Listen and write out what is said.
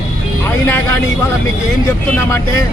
అయినా కానీ ఇవాళ మీకు ఏం చెప్తున్నామంటే.